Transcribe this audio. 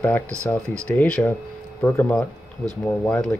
Back to Southeast Asia, bergamot was more widely